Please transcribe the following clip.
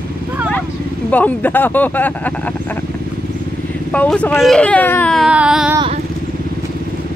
Bomb daw. Pauso ka na. Yeah.